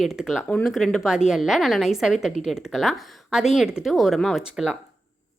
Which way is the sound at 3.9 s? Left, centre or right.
Centre.